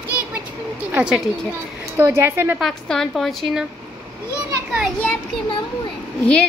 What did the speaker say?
अच्छा ठीक है। तो जैसे मैं पाकिस्तान पहुंची ना, ये देखो, ये आपके मामू है। ये।